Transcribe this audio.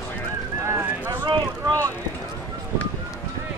Roll, roll.